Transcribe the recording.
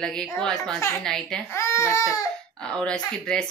लगे को आज 5वीं नाइट है बट, और इसकी ड्रेस।